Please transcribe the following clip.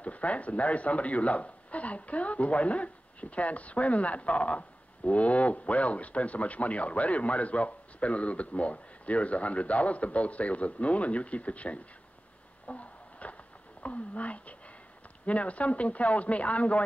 To France and marry somebody you love. But I can't. Well, why not? She can't swim that far. Oh, well, we spent so much money already, we might as well spend a little bit more. Here is $100. The boat sails at noon, and you keep the change. Oh, Mike. You know, something tells me I'm going.